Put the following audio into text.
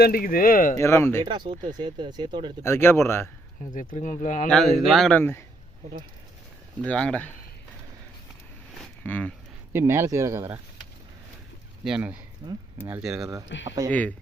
தாண்டிக்குது. ஏறாமண்டு. எட்ரா சோத்து சேர்த்து சேத்தோட எடுத்து. அது கீழே போடுறா. இது எப்படி மாப்பிள்ள? இது வாங்கடா, இந்த இது வாங்கடா. ம், ஏய், மேலே சேரக்காதடா. ஏன்னு மேலே சேரக்காதடா. அப்ப. ஏய்.